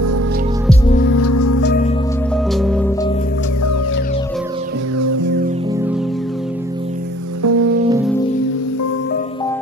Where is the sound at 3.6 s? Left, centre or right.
Left.